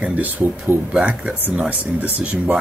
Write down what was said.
And this will pull back. That's a nice indecision by